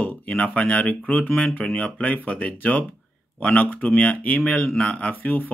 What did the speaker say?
Inafanya recruitment. When you apply for the job, wanakutumia email na a few.